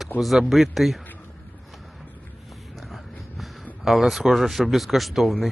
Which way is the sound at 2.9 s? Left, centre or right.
Centre.